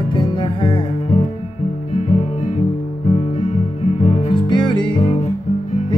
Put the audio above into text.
In their hair. 'Cause beauty.